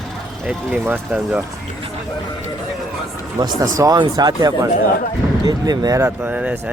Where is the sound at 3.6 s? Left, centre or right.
Right.